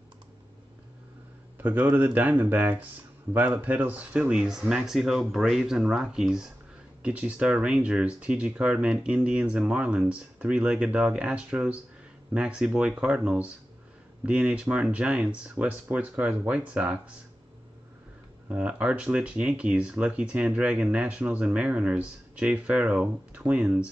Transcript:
Pagoda the Diamondbacks, Violet Petals Phillies, Maxi Ho Braves and Rockies, Gitchy Star Rangers, TG Cardman Indians and Marlins, Three-Legged Dog Astros, Maxi Boy Cardinals, DNH Martin Giants, West Sports Cars White Sox, Archlich Yankees, Lucky Tan Dragon Nationals and Mariners, J Farrow Twins.